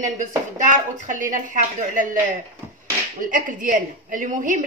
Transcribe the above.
نجلسوا في الدار وتخلينا نحافظوا على الأكل ديالنا. المهم.